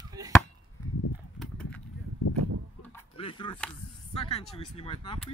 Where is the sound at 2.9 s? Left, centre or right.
Centre.